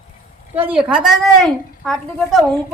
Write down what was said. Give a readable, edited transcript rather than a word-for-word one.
તો દેખાતા નહીં આટલી કરતા હું.